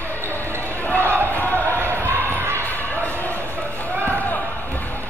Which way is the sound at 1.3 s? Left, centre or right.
Left.